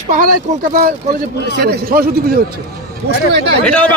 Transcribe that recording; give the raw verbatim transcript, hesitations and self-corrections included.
পাহারায় কলকাতা কলেজে সরস্বতী পুজো হচ্ছে। এটাও।